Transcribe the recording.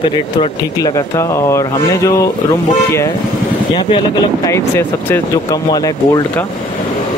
पे रेट थोड़ा ठीक लगा था। और हमने जो रूम बुक किया है यहाँ पे अलग अलग टाइप्स है। सबसे जो कम वाला है गोल्ड का।